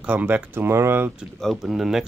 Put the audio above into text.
Come back tomorrow to open the next.